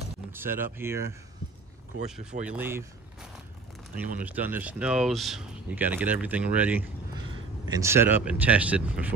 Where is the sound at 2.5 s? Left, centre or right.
Centre.